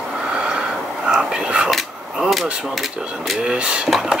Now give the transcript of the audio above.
Ah, beautiful. All those small details in this, and up.